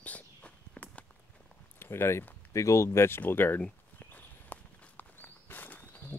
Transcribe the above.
We got a big old vegetable garden.